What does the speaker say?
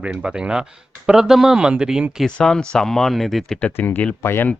அப்படின்னு பார்த்தீங்கன்னா, பிரதம மந்திரியின் கிசான் சம்மான் நிதி திட்டத்தின் கீழ் பயன்